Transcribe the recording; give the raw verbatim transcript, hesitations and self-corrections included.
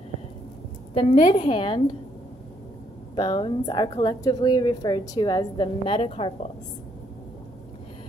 The mid-hand bones are collectively referred to as the metacarpals.